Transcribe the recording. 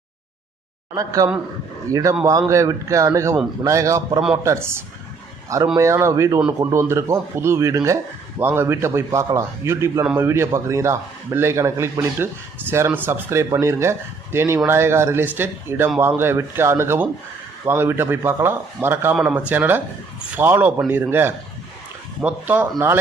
வணக்கம். இடம் வாங்க விற்க அணுகவும் விநாயகா ப்ரமோட்டர்ஸ். அருமையான வீடு ஒன்று கொண்டு வந்திருக்கோம். புது வீடுங்க. வாங்க வீட்டை போய் பார்க்கலாம். யூடியூப்பில் நம்ம வீடியோ பார்க்குறீங்களா? பெல் ஐக்கானை கிளிக் பண்ணிவிட்டு share and subscribe பண்ணிடுங்க. Theni Vinayaka real estate. இடம் வாங்க விற்க அணுகவும். வாங்க வீட்டை போய் பார்க்கலாம். மறக்காமல் நம்ம சேனலை ஃபாலோ பண்ணிடுங்க. மொத்தம் 4.